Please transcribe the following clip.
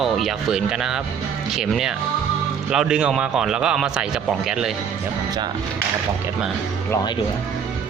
อย่าฝืนกันนะครับ เข็มเนี่ย เราดึงออกมาก่อนแล้วก็เอามาใส่กระป๋องแก๊สเลย เดี๋ยวผมจะเอากระป๋องแก๊สมาลองให้ดูนะ